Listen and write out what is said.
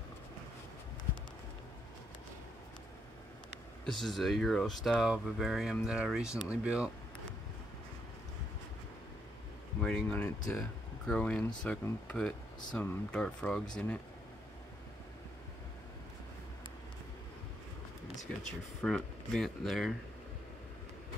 This is a Euro style vivarium that I recently built. I'm waiting on it to grow in so I can put some dart frogs in it. It's got your front vent there.